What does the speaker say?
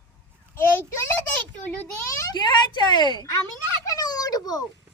এই টুলু দে, টুলু দে। কি হয়েছে? আমি না এখানে উঠবো।